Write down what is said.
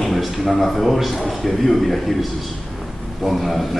Στην αναθεώρηση του σχεδίου διαχείρισης των